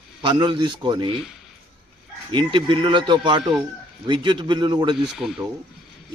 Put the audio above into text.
పన్నులు తీసుకొని ఇంటి బిల్లులతో పాటు విద్యుత్ బిల్లులు కూడా తీసుకుంటూ.